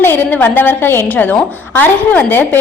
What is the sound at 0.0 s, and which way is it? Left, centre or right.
A woman's voice, left.